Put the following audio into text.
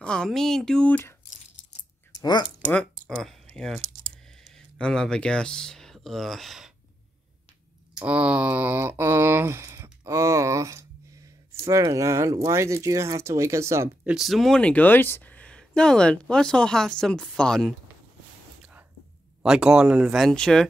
Aw, mean dude. What? What? Oh, yeah. I'm up, I guess. Ugh. Oh. Ferdinand, why did you have to wake us up? It's the morning, guys. Now then, let's all have some fun. Like on an adventure.